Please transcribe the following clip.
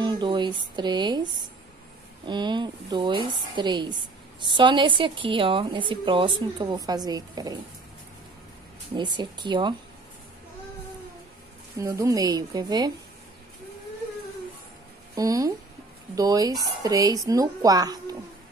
1, 2, 3. 1, 2, 3. Só nesse aqui, ó, nesse próximo que eu vou fazer, peraí. Nesse aqui, ó. No do meio, quer ver? 1, 2, 3, no quarto.